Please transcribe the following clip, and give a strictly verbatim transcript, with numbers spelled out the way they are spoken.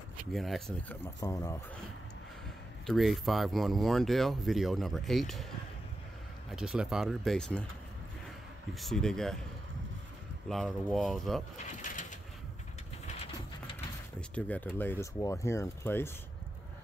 Again, I accidentally cut my phone off. three eight five one Warrendale, video number eight. I just left out of the basement. You can see they got a lot of the walls up. They still got to lay this wall here in place.